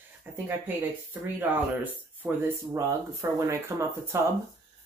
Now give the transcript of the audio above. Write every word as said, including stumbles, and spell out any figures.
I think I paid like three dollars for this rug for when I come out the tub.